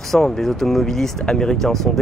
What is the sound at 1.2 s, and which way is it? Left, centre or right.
Speech, centre.